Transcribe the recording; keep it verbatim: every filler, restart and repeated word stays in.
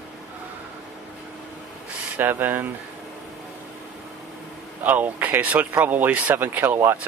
Seven. Okay, so it's probably seven kilowatts.